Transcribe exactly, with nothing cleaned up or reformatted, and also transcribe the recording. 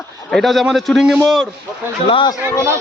এটা হচ্ছে আমাদের চুরিঙ্গি মোড় লাস্ট।